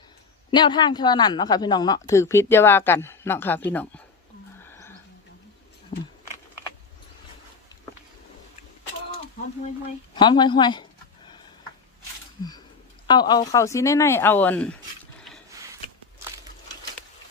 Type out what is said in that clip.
แนวทางแค่นั้นเนาะค่ะพี่น้องเนาะถือพิษอย่าว่ากันเนาะค่ะ พี่น้อง หอมห่วยห่วย หอมห่วยๆเอาเข้าสีในๆเอาอัน